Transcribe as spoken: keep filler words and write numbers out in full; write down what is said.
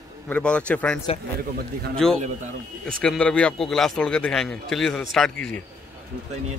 मेरे बहुत अच्छे फ्रेंड्स हैं मेरे को मत दिखाना, जो पहले बता रहा हूँ। इसके अंदर अभी आपको ग्लास तोड़ के दिखाएंगे। चलिए सर स्टार्ट कीजिए। टूटता ही नहीं है।